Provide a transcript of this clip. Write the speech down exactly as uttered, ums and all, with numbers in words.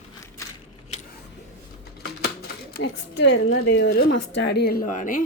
Next വരുന്നത് ഒരു mustard yellow ആണ്.